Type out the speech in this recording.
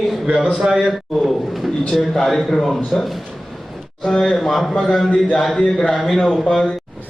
వ్యవసాయ ఇచ్చే కార్యక్రమం సార్. మహాత్మా గాంధీ జాతీయ గ్రామీణ ఉపాధి.